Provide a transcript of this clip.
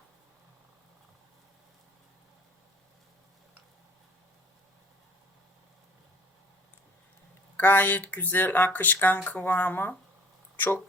Gayet güzel akışkan kıvamı. Çok.